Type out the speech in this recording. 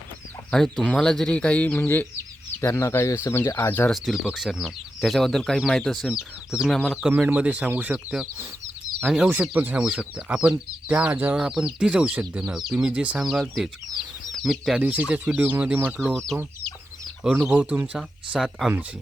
आणि तुम्हाला जरी काही म्हणजे त्यांना काही असं म्हणजे आजार असतील पक्ष्यांना, त्याच्याबद्दल काही माहीत असेल तर तुम्ही आम्हाला कमेंटमध्ये सांगू शकता आणि औषध पण सांगू शकता. आपण त्या आजारावर आपण तीच औषध देणार, तुम्ही जे सांगाल तेच. मी त्या दिवशीच्याच व्हिडिओमध्ये म्हटलो होतो, अनुभव तुमचा साथ आमची.